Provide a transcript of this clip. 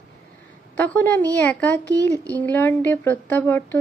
তখন আমি একাকী ইংল্যান্ডে প্রত্যাবর্তন।